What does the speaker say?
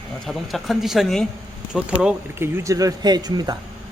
자동차 컨디션이 좋도록 이렇게 유지를 해 줍니다.